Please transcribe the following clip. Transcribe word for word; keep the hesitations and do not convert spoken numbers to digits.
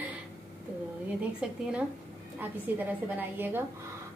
तो ये देख सकती हैं ना आप, इसी तरह से बनाइएगा।